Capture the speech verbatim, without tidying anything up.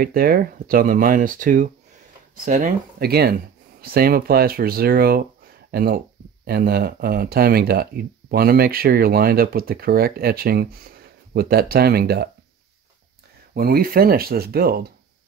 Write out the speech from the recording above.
Right there, it's on the minus two setting. Again, same applies for zero and the and the uh, timing dot. You want to make sure you're lined up with the correct etching with that timing dot. When we finish this build,